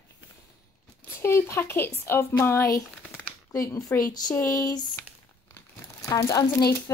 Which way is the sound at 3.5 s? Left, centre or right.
Left.